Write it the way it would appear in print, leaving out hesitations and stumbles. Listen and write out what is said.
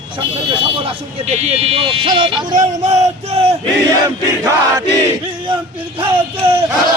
সংসদীয় সকল আসনকে দেখিয়ে দিব। শরৎপুরের মাঠে বিএনপির ঘাটি, বিএনপির ঘাটে।